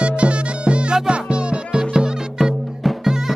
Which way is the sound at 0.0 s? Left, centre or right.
Right.